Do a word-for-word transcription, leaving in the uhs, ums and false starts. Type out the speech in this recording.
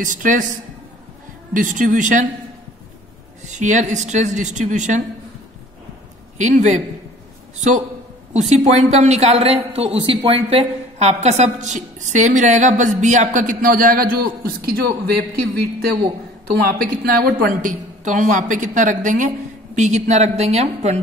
Stress distribution, shear stress distribution in web. So उसी point पे हम निकाल रहे हैं तो उसी पॉइंट पे आपका सब सेम ही रहेगा, बस बी आपका कितना हो जाएगा, जो उसकी जो वेब की विड्थ है वो, तो वहां पे कितना है वो ट्वेंटी, तो हम वहां पे कितना रख देंगे, बी कितना रख देंगे हम ट्वेंटी।